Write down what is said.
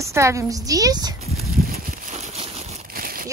Ставим здесь.